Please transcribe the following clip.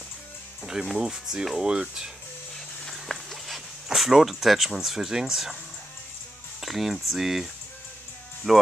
Removed the old float attachments fittings, cleaned the lower